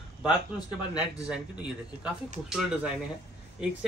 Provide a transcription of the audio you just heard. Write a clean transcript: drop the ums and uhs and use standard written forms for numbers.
बात करूँ उसके बाद नेक्स्ट डिजाइन की, तो ये देखिए काफी खूबसूरत डिजाइन है, एक से।